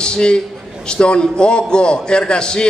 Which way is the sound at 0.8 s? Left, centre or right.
Centre.